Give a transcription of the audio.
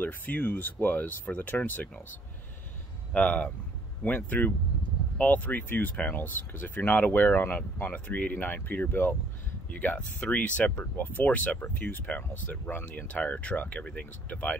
Fuse was for the turn signals. Went through all three fuse panels, because if you're not aware, on a 389 Peterbilt, you got four separate fuse panels that run the entire truck. Everything's divided.